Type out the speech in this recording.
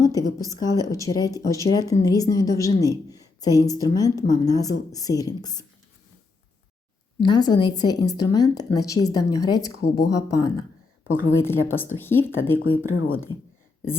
Ноти випускали очеретин різної довжини. Цей інструмент мав назву сирінкс. Названий цей інструмент на честь давньогрецького бога Пана, покровителя пастухів та дикої природи.